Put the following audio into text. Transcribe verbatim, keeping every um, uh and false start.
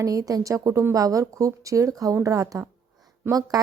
आणि त्यांच्या कुटुंबावर खूप चीड खाऊन राहता. मग काय?